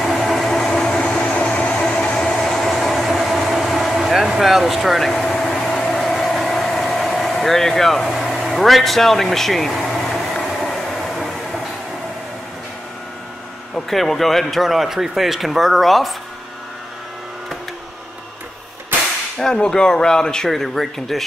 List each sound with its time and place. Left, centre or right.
0.5 s vehicle: centre
2.4 s vehicle: centre
5.7 s a sound: centre
5.9 s vehicle: centre
13.7 s speech: centre
19.3 s speech: centre